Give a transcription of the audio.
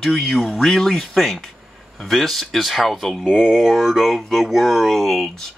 Do you really think this is how the Lord of the Worlds